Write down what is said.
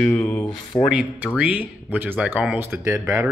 To 43, which is like almost a dead battery.